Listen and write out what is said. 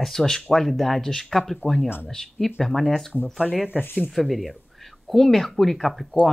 As suas qualidades capricornianas e permanece, como eu falei, até 5 de fevereiro. Com Mercúrio em Capricórnio,